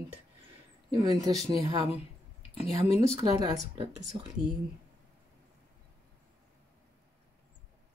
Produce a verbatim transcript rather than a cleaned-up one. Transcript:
Im Winter Schnee haben. Wir haben Minusgrade, also bleibt das auch liegen.